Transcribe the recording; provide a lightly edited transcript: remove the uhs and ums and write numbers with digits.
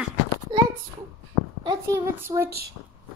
Let's see if it switch.